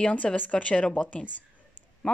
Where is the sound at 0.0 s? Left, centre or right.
Left.